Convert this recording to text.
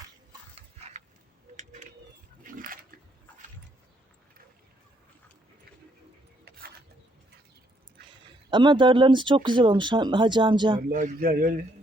Ama darlarınız çok güzel olmuş Hacı amca. Vallahi güzel öyle.